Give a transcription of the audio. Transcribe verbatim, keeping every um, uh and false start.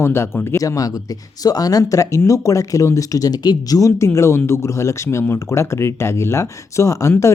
ಒಂದು ಅಕೌಂಟ್ಗೆ ಜಮಾ ಆಗುತ್ತೆ. ಸೊ ಆನಂತರ ಇನ್ನೂ ಕೂಡ ಕೆಲವೊಂದಿಷ್ಟು ಜನಕ್ಕೆ ಜೂನ್ ತಿಂಗಳ ಒಂದು ಗೃಹಲಕ್ಷ್ಮಿ ಅಮೌಂಟ್ ಕೂಡ ಕ್ರೆಡಿಟ್ ಆಗಿಲ್ಲ. ಸೊ ಅಂಥವ್ರಿಗೆ.